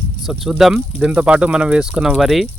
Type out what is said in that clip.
So చూద్దాం, దీంతో పాటు మనం వేసుకున్న వరి.